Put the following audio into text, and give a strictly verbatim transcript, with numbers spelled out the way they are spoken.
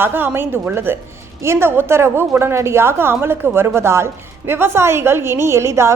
அமைந்து உள்ளது. இந்த உத்தரவு உடனடியாக அமலுக்கு வருவதால் விவசாயிகள் இனி எளிதாக.